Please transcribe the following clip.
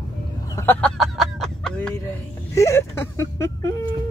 왜 이래.